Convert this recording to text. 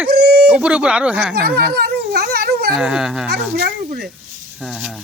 উপরে উপরে আরো, হ্যাঁ হ্যাঁ হ্যাঁ হ্যাঁ হ্যাঁ হ্যাঁ হ্যাঁ হ্যাঁ।